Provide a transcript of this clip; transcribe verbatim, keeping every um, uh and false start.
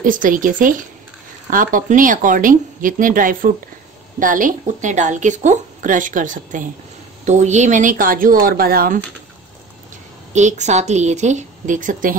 इस तरीके से आप अपने अकॉर्डिंग जितने ड्राई फ्रूट डालें उतने डाल के इसको क्रश कर सकते हैं। तो ये मैंने काजू और बादाम एक साथ लिए थे, देख सकते हैं।